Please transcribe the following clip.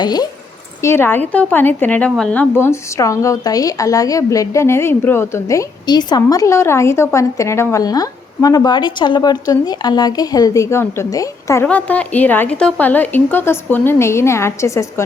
ఈ రాగి తోపాని తినడం వలన బోన్స్ స్ట్రాంగ్ అవుతాయి, అలాగే బ్లడ్ అనేది ఇంప్రూవ్ అవుతుంది. ఈ సమ్మర్లో రాగి తోపాని తినడం వలన మన బాడీ చల్లబడుతుంది, అలాగే హెల్తీగా ఉంటుంది. తర్వాత ఈ రాగి తోపాలో ఇంకొక స్పూన్ నెయ్యిని యాడ్ చేసేసుకొని.